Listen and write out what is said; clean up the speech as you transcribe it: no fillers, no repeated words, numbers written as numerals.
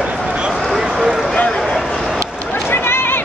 What's your name?